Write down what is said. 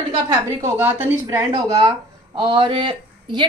का फैब्रिक होगा, तनिष ब्रांड होगा। और ये।